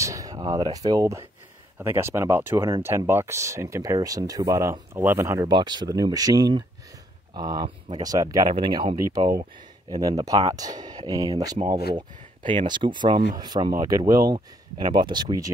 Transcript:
That I filled. I think I spent about 210 bucks in comparison to about 1,100 bucks for the new machine. Like I said, got everything at Home Depot, and then the pot and the small little pan to scoop from Goodwill, and I bought the squeegee.